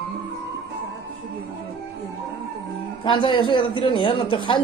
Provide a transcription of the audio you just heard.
कान्छा यसो यतातिर नि हेर्न त्यो खाइ।